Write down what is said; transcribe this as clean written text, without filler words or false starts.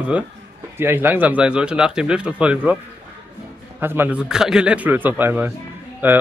Die eigentlich langsam sein sollte nach dem Lift und vor dem Drop, hatte man so kranke Laterals auf einmal.